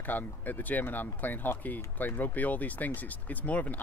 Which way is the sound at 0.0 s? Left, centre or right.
Left.